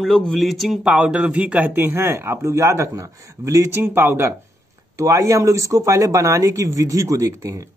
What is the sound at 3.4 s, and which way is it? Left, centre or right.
Speech, right.